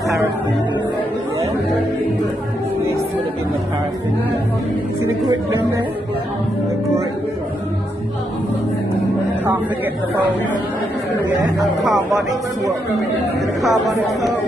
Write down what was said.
Paraffin, yeah? This would have been the paraffin. See the grip down there? The grip. Can't forget the bowl. Yeah, and carbonic soap. The carbonic soap.